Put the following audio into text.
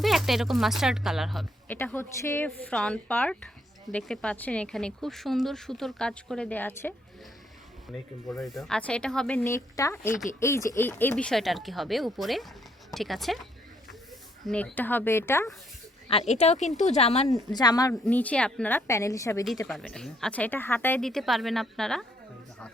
একটা এরকম mustard colour হবে। এটা হচ্ছে ফ্রন্ট পার্ট, দেখতে পাচ্ছেন এখানে খুব সুন্দর সুতোর কাজ করে দেয়া আছে। আচ্ছা, এটা হবে নেকটা, এই যে এই বিষয়টা আর কি হবে উপরে, ঠিক আছে, নেকটা হবে এটা। আর এটাও কিন্তু জামার নিচে আপনারা প্যানেল হিসাবে দিতে পারবেন। আচ্ছা, এটা হাতায় দিতে পারবেন আপনারা।